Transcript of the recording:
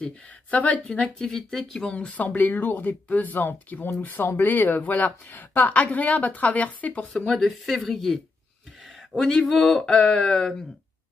Ça va être une activité qui va nous sembler lourde et pesante, qui vont nous sembler, voilà, pas agréable à traverser pour ce mois de février. Au niveau